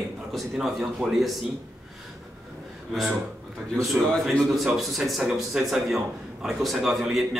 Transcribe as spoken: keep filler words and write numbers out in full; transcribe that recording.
Na hora que eu sentei no avião, colei assim. Começou. É, ataque de Começou. Eu falei: "Meu Deus do céu, eu preciso sair desse avião, preciso sair desse avião." Na hora que eu saí do avião, eu liguei pra minha